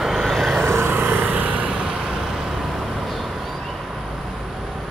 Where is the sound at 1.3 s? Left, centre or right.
Right.